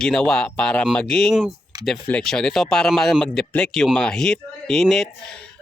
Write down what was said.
Ginawa para maging deflection. Ito para mag-deflect yung mga heat, init.